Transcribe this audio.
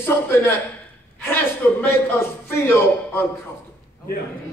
Something that has to make us feel uncomfortable. Yeah.